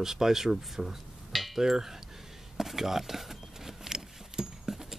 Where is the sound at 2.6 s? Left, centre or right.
Centre.